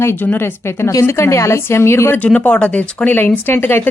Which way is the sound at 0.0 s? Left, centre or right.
Left.